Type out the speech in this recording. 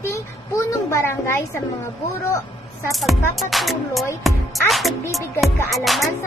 Punong barangay sa mga guro sa pagpapatuloy at pagbibigay kaalaman sa